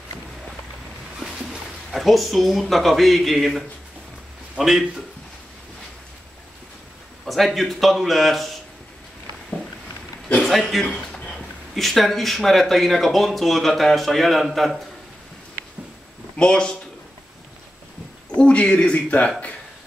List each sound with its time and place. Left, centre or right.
1.2 s a sound: centre
1.9 s speech: centre
7.2 s speech: centre
10.7 s speech: centre
11.1 s a sound: centre
11.7 s speech: centre
16.3 s speech: centre
18.4 s a man's voice: left